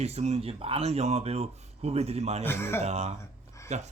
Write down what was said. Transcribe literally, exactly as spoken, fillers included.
있으면 이제 많은 영화 배우 후배들이 많이 옵니다. 자.